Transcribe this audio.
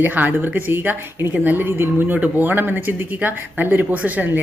Hard work ചെയ്യുക, എനിക്ക് നല്ല രീതിയിൽ മുന്നോട്ട് പോകണമെന്ന് ചിന്തിക്കുക, നല്ലൊരു പൊസിഷനിൽ.